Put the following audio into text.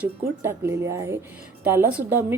कूट टाकलेली आहे, त्यालासुद्धा मी.